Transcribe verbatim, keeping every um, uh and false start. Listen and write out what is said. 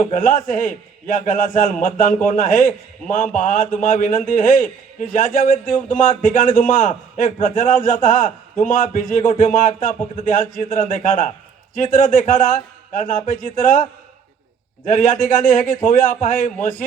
गलास आहे, या गलासाल मतदान कोण आहे. मा बहा तुम्हा विनंती आहे की ज्या ज्या वेळी तुम्हा ठिकाणी तुम्हा एक प्रचाराला जाता, तुम्हा बीजी गोठी मागता फक्त त्या चित्र देखाडा, चित्र देखाडा. कारण आपे चित्र जर या ठिकाणी हे की थोव्या आप आहे मशीन.